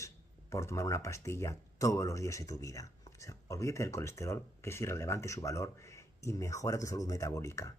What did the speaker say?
Por tomar una pastilla todos los días de tu vida. O sea, olvídate del colesterol, que es irrelevante su valor, y mejora tu salud metabólica.